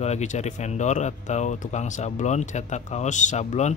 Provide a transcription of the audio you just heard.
Lagi cari vendor atau tukang sablon, cetak kaos sablon.